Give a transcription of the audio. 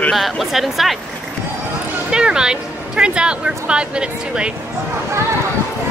But let's head inside. Never mind. Turns out we're 5 minutes too late.